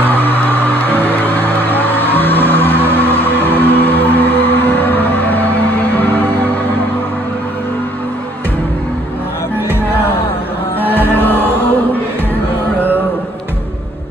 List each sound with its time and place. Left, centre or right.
0.0 s music: left
10.8 s music: left